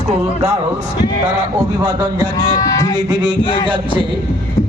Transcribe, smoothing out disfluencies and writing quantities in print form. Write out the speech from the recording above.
School girls তারা অভিবাদন জানিয়ে ধীরে ধীরে এগিয়ে যাচ্ছে।